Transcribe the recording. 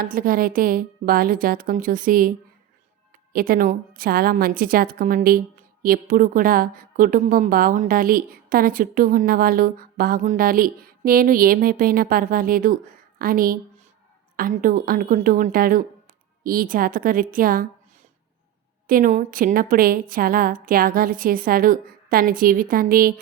పంతులు గారైతే బాలు జాతకం చూసి, ఇతను చాలా మంచి జాతకం అండి. ఎప్పుడు కూడా కుటుంబం బాగుండాలి, తన చుట్టూ ఉన్న వాళ్ళు బాగుండాలి, నేను ఏమైపోయినా పర్వాలేదు అని అనుకుంటూ ఉంటాడు. ఈ జాతక రీత్యా తిను చిన్నప్పుడే చాలా త్యాగాలు చేశాడు. తన జీవితాన్ని.